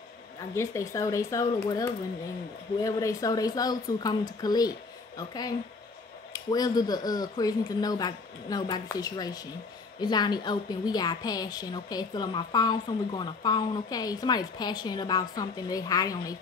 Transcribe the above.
I guess they sold their soul or whatever, and whoever they sold their soul to coming to collect, okay? What else do the Aquarius need to know about the situation? It's out in the open. We got passion, okay? Still on my phone. Somebody going on the phone, okay? Somebody's passionate about something they hiding on their